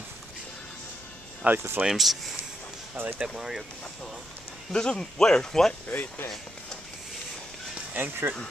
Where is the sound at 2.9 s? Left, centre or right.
Right.